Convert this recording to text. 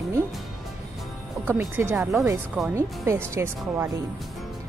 ఒక మిక్సీ జార్లో వేసుకొని పేస్ట్ చేసుకోవాలి.